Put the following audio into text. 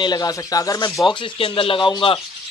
नहीं लगा सकता। अगर मैं बॉक्स इसके अंदर लगाऊंगा।